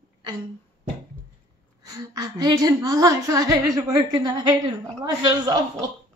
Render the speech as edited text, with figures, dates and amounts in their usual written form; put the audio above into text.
And I hated my life. I hated work and I hated my life. It was awful.